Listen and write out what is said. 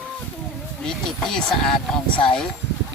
มีจิตที่สะอาดผ่องใส